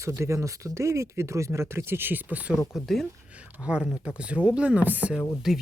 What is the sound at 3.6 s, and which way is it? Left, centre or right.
Speech, centre.